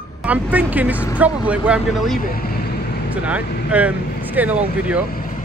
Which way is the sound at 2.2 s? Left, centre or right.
Left.